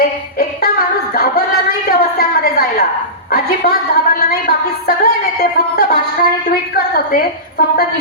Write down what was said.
एकटा माणूस घाबरला नाही त्या वस्त्यांमध्ये जायला, अजिबात घाबरला नाही. बाकी सगळे नेते फक्त भाषण आणि ट्विट करत होते फक्त.